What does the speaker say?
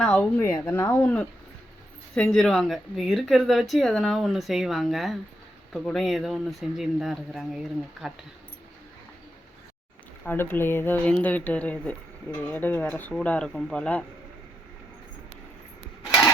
அவங்க எதனா ஒன்று செஞ்சுருவாங்க. இப்போ இருக்கிறத வச்சு எதனா ஒன்று செய்வாங்க. இப்போ கூட ஏதோ ஒன்று செஞ்சுன்னு தான் இருக்கிறாங்க. இருங்க காட்டுறேன். அடுப்பில் ஏதோ வெந்துக்கிட்டு இருக்குது. இது எடுக்க வேறு சூடாக இருக்கும் போல்.